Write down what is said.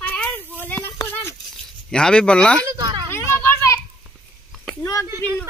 यहाँ भी बोलना।